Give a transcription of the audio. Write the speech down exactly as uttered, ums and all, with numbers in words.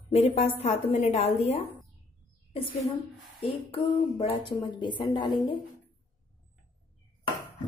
मेरे पास था तो मैंने डाल दिया। इसमें हम एक बड़ा चम्मच बेसन डालेंगे।